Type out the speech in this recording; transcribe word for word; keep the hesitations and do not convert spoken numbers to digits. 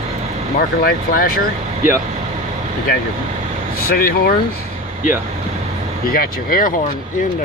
Marker light flasher. Yeah. You got your city horns. Yeah. You got your air horn in the